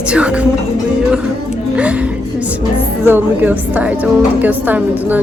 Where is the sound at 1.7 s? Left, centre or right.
Centre.